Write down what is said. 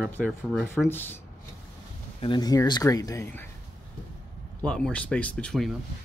Up there for reference. And then here's Great Dane. A lot more space between them.